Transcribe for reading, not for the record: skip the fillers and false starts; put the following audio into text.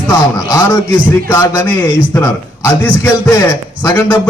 ఉన్నారు. ఆరోగ్యశ్రీ కార్డు అని ఇస్తున్నారు. అది తీసుకెళ్తే సగం డబ్బు.